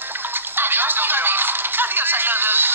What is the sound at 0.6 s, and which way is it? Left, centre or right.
Music, right.